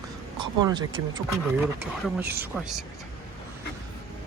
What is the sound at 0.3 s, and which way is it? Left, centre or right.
Speech, centre.